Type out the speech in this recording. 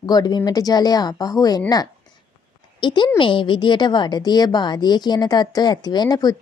ගොඩබිමට ජලය ආපහු එන්නත්. ඉතින් මේ විදියට වඩදිය බාදිය කියන තත්ත්වය ඇති වෙන්න පුතේ.